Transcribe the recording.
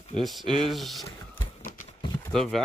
This is the